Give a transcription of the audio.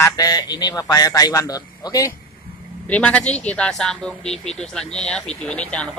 Ini pepaya Taiwan, Lur. Oke. Terima kasih, kita sambung di video selanjutnya ya. Video ini jangan lupa.